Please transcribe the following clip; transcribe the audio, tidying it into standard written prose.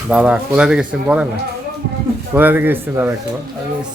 দাদা কোথা থেকে এসেছেন বলেন না, কোথা থেকে এসেছেন দাদা একটু বলেন। আমি।